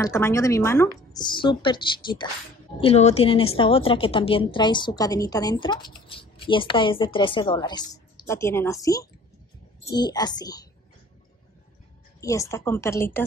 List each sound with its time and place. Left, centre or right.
0.0 s a woman's voice: centre
12.2 s a woman's voice: centre